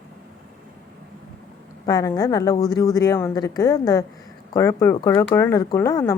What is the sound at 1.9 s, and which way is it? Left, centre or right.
A woman's voice, centre.